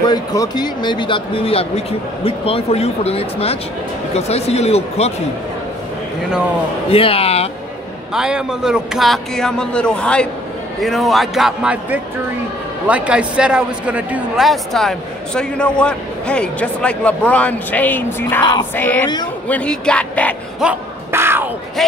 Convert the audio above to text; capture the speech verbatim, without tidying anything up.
Very cocky. Maybe that will be a weak, weak point for you for the next match, because I see you a little cocky. You know. Yeah. I am a little cocky. I'm a little hype. You know, I got my victory like I said I was gonna do last time. So you know what? Hey, just like LeBron James, you know what I'm saying? When he got that up, bow, hey.